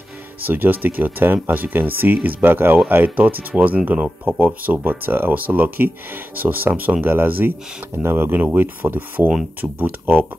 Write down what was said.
So just take your time. As you can see, it's back. I thought it wasn't gonna pop up, so but I was so lucky. So Samsung Galaxy, and now we're going to wait for the phone to boot up.